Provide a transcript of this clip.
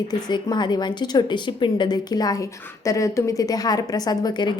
इथेच एक महादेवांची छोटीशी पिंड देखील आहे. तर तुम्ही तिथे हार प्रसाद वगैरे.